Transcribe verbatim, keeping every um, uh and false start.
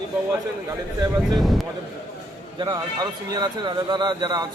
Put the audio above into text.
বাবু আছেন, গালিব সাহেব আছেন, আমাদের যারা আরও সিনিয়র আছেন, রাজাদারা যারা।